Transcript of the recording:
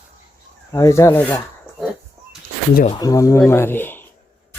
હવે ચાલો તા. જો મમ્મી મારી.